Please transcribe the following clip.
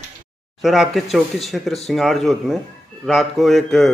sir, आपके चौकी क्षेत्र सिंगारजोत में रात को एक